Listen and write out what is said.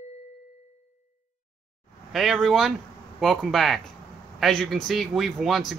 Hey everyone, welcome back. As you can see, we've once